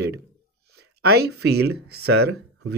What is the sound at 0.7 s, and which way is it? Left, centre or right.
Speech, right.